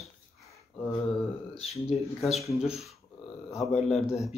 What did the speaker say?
Şimdi birkaç gündür haberlerde.